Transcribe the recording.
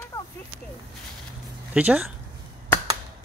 I got 50. Did you?